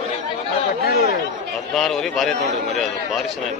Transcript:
16.5. ಭಾರಿ ಐತೆ ನೋಡ್ರಿ ಮರಿ ಅದು, ಭಾರಿ ಚೆನ್ನಾಗಿದೆ.